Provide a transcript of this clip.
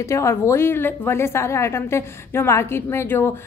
थे और वही वाले सारे आइटम थे जो मार्केट में जो।